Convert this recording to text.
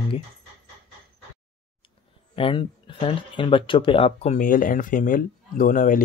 And friends, इन बच्चों पे आपको male and female दोनों अवेलेबल।